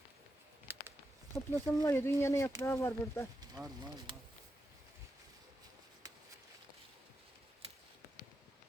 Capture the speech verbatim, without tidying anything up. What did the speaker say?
Toplasam var ya, dünyanın yaprağı var burada. Var var var.